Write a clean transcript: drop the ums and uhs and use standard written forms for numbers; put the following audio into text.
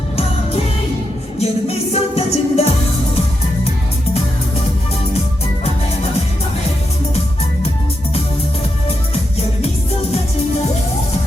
Okay, 여름이 쏟아진다. 여름이 쏟아진다.